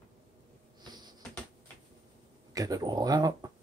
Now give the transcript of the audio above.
Get it all out.